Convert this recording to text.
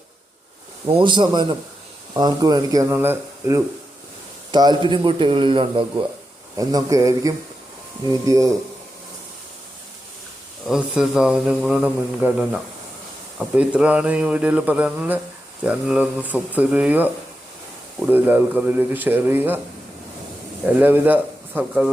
100% mark മേടിക്കാനുള്ള ഒരു താല്പര്യം കുട്ടികളിൽ ഉണ്ടാക്കുക എന്നൊക്കെ ആയിരിക്കും വിദ്യാഭ്യാസ സ്ഥാപനങ്ങളുടെ മുൻഗണന. അപ്പോൾ ഇത്രയാണ് ഈ വീഡിയോയിൽ പറയാനുള്ളത്. ചാനലൊന്ന് സബ്സ്ക്രൈബ് ചെയ്യുക, കൂടുതൽ ആൾക്കാരിലേക്ക് ഷെയർ ചെയ്യുക. എല്ലാവിധ സർക്കാർ.